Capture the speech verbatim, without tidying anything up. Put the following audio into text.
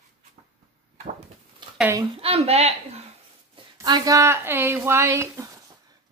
Okay, I'm back. I got a white